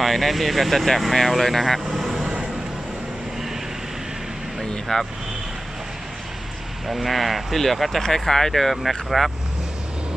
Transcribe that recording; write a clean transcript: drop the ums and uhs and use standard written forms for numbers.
น่อยนี่ก็จะแจ่มแมวเลยนะฮะ นี่ครับ ด้านหน้าที่เหลือก็จะคล้ายๆเดิมนะครับ